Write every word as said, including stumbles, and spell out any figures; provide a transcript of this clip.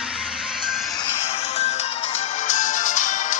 (no speech)